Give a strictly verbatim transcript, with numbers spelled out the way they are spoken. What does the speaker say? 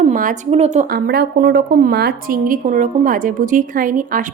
মাছগুলো তো আমরা কোনো রকম মাছ চিংড়ি কোনো রকম ভাজাভুজি খাইনি। আশ।